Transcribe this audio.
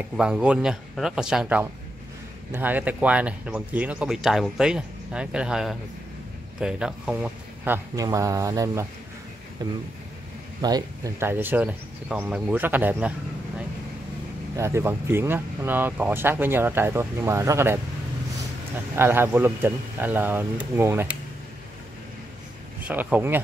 Vàng gold nha, rất là sang trọng. Hai cái tay quay này vận chuyển nó có bị trầy một tí này. Đấy, cái hai kệ đó không ha, nhưng mà anh em mà đấy mình trầy cho sơ này, còn mặt mũi rất là đẹp nha. Đấy. Thì vận chuyển á, nó cọ sát với nhau nó trầy thôi, nhưng mà rất là đẹp. Đây là hai volume chỉnh, đây là nguồn này, rất là khủng nha.